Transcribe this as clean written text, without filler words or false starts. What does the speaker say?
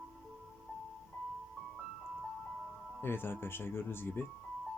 Evet arkadaşlar, gördüğünüz gibi.